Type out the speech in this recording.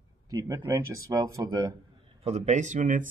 Deep mid-range as well for the bass units.